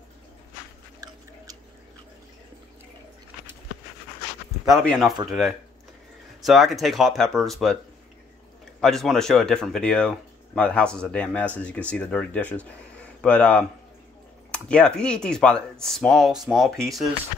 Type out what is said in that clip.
That'll be enough for today. So I could take hot peppers, but I just want to show a different video. My house is a damn mess, as you can see the dirty dishes. But yeah, if you eat these by the small, small pieces,